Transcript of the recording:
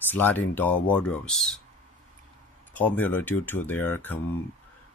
Sliding door wardrobes, popular due to their